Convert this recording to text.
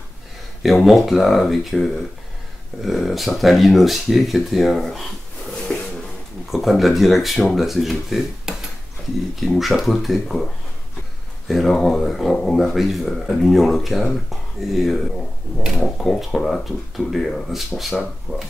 Et on monte là avec un certain Linossier, qui était un copain de la direction de la CGT, qui nous chapeautait, quoi. Et alors, on arrive à l'union locale et on rencontre là tous les responsables, quoi.